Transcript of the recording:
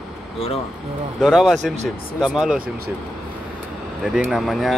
Dorawa. Dorawa Simsim, Tamalo Simsim. Jadi namanya.